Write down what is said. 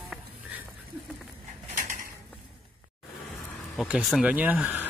Oke, seenggaknya.